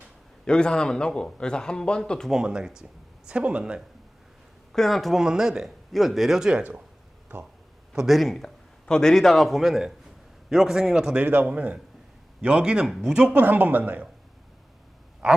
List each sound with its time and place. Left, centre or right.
0.4 s a man's voice: centre
2.3 s a man's voice: centre
4.7 s a man's voice: centre
5.2 s a man's voice: centre
6.6 s speech: right
7.9 s a man's voice: centre
11.2 s a man's voice: right
13.3 s speech: right